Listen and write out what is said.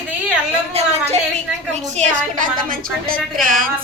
ఇది అల్లము అవన్నీ వేసినాక మిక్స్ చేసుకుంటే అంత మంచిగా ఉంటుంది ఫ్రెండ్స్.